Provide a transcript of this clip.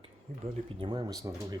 І далі піднімаємось на другий.